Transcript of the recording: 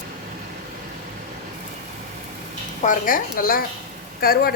பாருங்கள், நல்லா கருவாடு.